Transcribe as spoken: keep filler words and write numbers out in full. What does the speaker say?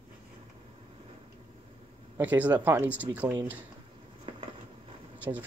Okay, so that pot needs to be cleaned. Change the